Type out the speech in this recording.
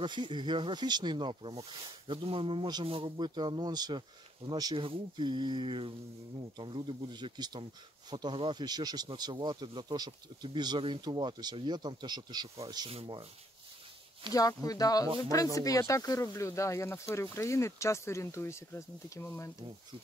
Географічний напрямок, я думаю, ми можемо робити анонси в нашій групі, і, ну, там люди будуть якісь там фотографії, ще щось надсилати для того, щоб тобі зорієнтуватися, є там те, що ти шукаєш, чи немає. Дякую, да. Ну, в принципі, я так і роблю. Да. Я на флорі України часто орієнтуюся якраз на такі моменти. Ну, супер.